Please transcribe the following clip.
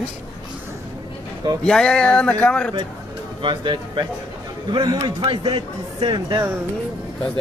Я, на камерата. 29,5. Добре, мой 29,7, да.